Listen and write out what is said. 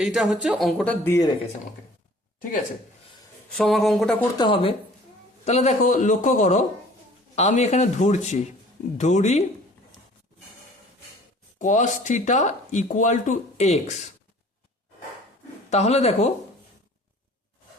এইটা হচ্ছে অঙ্কটা দিয়ে রেখেছে আমাকে, ঠিক আছে? সমাক অঙ্কটা করতে হবে। তাহলে দেখো, লক্ষ্য করো, আমি এখানে ধরছি, ধরি cos theta equal to x। তাহলে দেখো।